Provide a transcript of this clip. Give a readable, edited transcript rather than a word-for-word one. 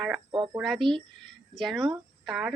অপরাধী যেন তার।